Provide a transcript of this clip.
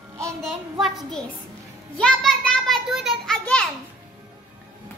And then watch this. Yabba dabba do that again.